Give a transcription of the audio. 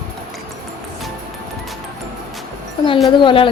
അപ്പോൾ നല്ലതുപോലെ.